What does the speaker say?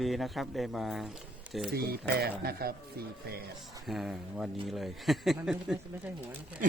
ดีนะครับได้มาเจอคุณ 48นะครับ48 วันนี้เลย มันไม่ใช่หัวไม่ใช่